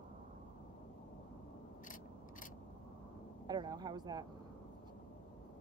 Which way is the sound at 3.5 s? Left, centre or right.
Centre.